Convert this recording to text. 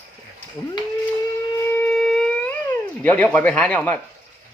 เดี๋ยวข่อยไปหาแนวมา